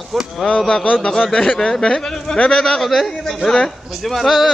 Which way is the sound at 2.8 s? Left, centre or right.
Centre.